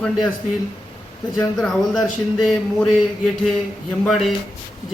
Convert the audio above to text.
खंडे असतील, त्याच्यानंतर हवालदार शिंदे, मोरे, गेठे, हेंबाडे.